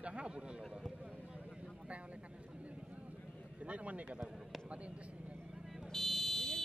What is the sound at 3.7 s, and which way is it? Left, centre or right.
Speech, right.